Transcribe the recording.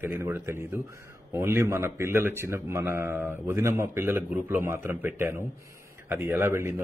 తెలియని కూడా తెలియదు. ఓన్లీ మన పిల్లల మన వదినమ్మ పిల్లల గ్రూప్లో మాత్రం పెట్టాను. అది ఎలా వెళ్ళిందో.